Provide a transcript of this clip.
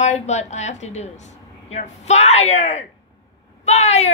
But I have to do this. You're fired! Fired!